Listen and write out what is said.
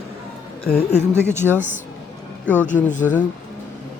Elimdeki cihaz göreceğiniz üzere.